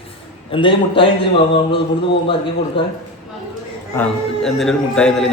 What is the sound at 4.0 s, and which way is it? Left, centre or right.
A man's voice, centre.